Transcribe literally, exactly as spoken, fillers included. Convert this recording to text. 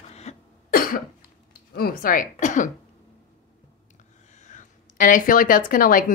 Oh, sorry. And I feel like that's gonna like